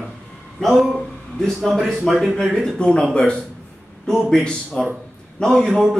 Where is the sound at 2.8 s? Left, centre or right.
Centre.